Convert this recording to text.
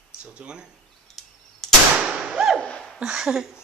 Still doing it? Woo!